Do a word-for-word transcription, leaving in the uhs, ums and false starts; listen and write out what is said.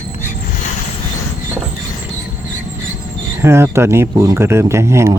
ครับตอนนี้ปูนก็เริ่มจะแห้ง